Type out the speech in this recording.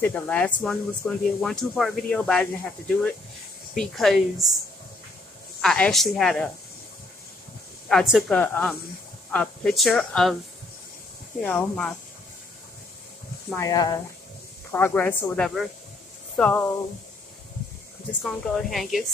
Said the last one was going to be a 1-2 part video, but I didn't have to do it because I actually had I took a picture of, you know, my progress or whatever. So I'm just gonna go ahead and get